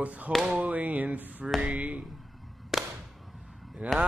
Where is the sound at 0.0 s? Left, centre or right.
Right.